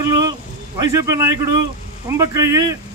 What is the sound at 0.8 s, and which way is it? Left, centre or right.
A man's voice, centre.